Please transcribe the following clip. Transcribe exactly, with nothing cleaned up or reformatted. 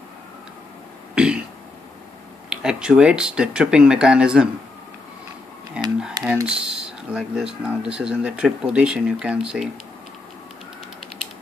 Actuates the tripping mechanism, and hence like this. Now this is in the trip position, you can see.